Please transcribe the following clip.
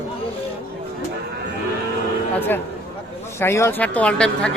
আচ্ছা, শাহিওয়াল সার তো all time থাকে।